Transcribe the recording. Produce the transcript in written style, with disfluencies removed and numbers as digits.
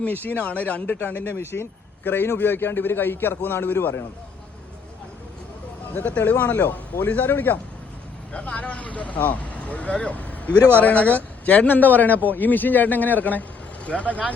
മെഷീനാണ്, 2 ടണ്ണിന്റെ machine. Crane ഉപയോഗിക്കാണ്ട് ഇവർ കൈക്ക് ഇറക്കുമെന്നാണ് ഇവർ പറയണത്. ഇതൊക്കെ തെളിവാണല്ലോ. പോലീസുകാരെ വിളിക്കാം. ആ, ഇവര് പറയണത്. ചേട്ടൻ എന്താ പറയണേ? അപ്പോ ഈ മെഷീൻ ചേട്ടൻ എങ്ങനെ ഇറക്കണേ? ചേട്ടാ, ഞാൻ.